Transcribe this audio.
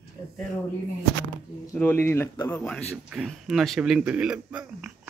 कहते रोली नहीं लगाना चाहिए। रोली नहीं लगता भगवान शिव के, ना शिवलिंग पे भी लगता।